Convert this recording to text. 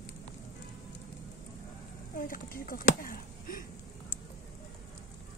Oi, takut juga kita.